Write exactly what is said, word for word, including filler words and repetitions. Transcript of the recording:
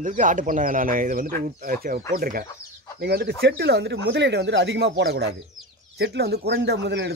வந்து ஆட்டு பண்ண நான் இதை வந்துட்டு போட்டிருக்கேன். நீங்கள் வந்துட்டு செட்டில் வந்துட்டு முதலீடு வந்துட்டு அதிகமாக போடக்கூடாது. செட்டில் வந்து குறைந்த முதலீடு.